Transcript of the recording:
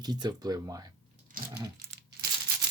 Який це вплив має?